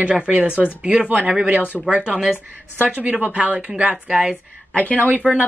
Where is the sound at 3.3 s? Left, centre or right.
Right.